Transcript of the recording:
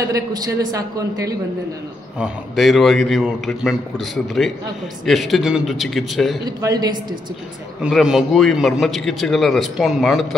ಆದರೆ ಖುಷಿಯಾದ್ರೆ ಸಾಕು ಅಂತೇಳಿ ಬಂದೆ ನಾನು. ಹಾಂ, ಧೈರ್ಯವಾಗಿ ನೀವು ಟ್ರೀಟ್ಮೆಂಟ್ ಕೊಡಿಸಿದ್ರಿ. ಕೊಡಿಸಿದ್ವಿ. ಎಷ್ಟು ದಿನದ್ದು ಚಿಕಿತ್ಸೆ? ಇದು 12 ಡೇಸ್ ಚಿಕಿತ್ಸೆ. ಅಂದರೆ ಮಗು ಈ ಮರ್ಮ ಚಿಕಿತ್ಸೆಗೆಲ್ಲ ರೆಸ್ಪಾಂಡ್ ಮಾಡ್ತಾ?